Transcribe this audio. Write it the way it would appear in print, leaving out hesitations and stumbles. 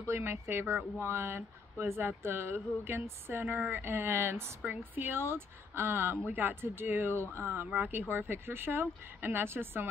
My favorite one was at the Hoogan Center in Springfield. We got to do Rocky Horror Picture Show, and that's just so much.